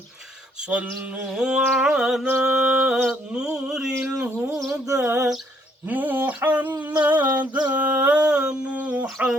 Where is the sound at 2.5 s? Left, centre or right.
Right.